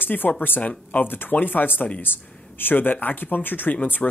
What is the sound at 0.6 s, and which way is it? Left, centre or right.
Speech, left.